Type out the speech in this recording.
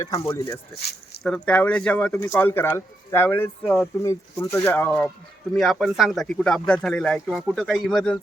थांबवलेली असते. तर त्यावेळेस जेव्हा तुम्ही कॉल कराल, त्यावेळेस तुम्ही तुमचं ज्या तुम्ही आपण सांगता की कुठं अपघात झालेला आहे किंवा कुठं काही इमर्जन्सी.